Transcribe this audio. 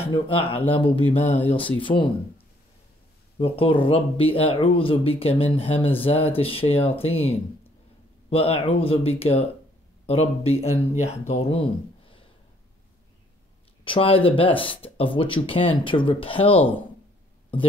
أعلم بما يصفون. وقل رب أعوذ بك من همزات الشياطين وأعوذ بك رب أن يحضرون. Try the best of what you can to repel.